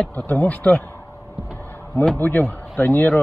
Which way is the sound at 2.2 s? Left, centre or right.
Left.